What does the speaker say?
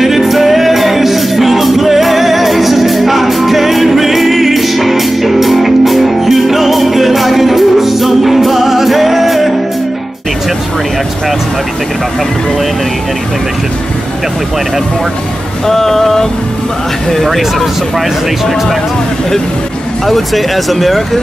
Faces fill the places I can't reach. You know that I can use somebody. Any tips for any expats that might be thinking about coming to Berlin? Anything they should definitely plan ahead for? Or any surprises they should expect? I would say as Americans,